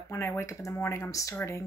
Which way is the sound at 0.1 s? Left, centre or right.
Left.